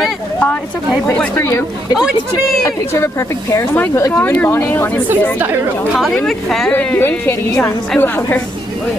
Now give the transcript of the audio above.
It's okay, but it's for you. It's a picture of a perfect pair. So I put like you and Bonnie, Bonnie McFerrin, Connie McFerrin, you and Kitty, whoever.